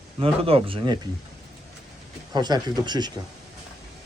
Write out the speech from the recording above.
No to dobrze, nie pij. Chodź najpierw do Krzyśka.